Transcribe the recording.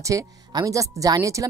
আছে। আমি জাস্ট জানিয়েছিলাম।